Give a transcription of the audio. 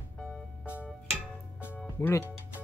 원래.